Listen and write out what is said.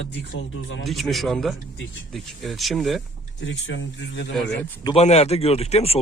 Dik olduğu zaman Dik mi şu anda? Dik. Dik. Evet, şimdi. Direksiyonu düzledim hocam. Evet. Duba nerede gördük değil mi? Sol.